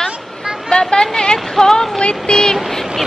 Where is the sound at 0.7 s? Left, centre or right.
Left.